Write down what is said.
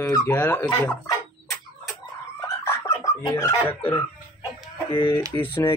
11। ये आप चेक करें कि इसने।